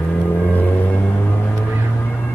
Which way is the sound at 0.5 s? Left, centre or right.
Left.